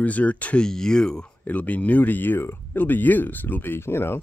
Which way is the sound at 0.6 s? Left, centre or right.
Centre.